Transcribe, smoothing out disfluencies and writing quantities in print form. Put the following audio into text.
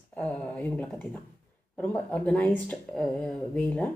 இவங்களை பற்றி தான். ரொம்ப ஆர்கனைஸ்டு வேல.